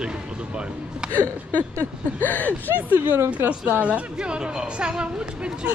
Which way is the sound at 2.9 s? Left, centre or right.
Right.